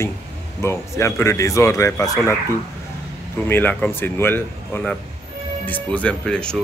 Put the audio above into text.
Bon, c'est un peu de désordre, hein, parce qu'on a tout mis là, comme c'est Noël, on a disposé un peu les choses.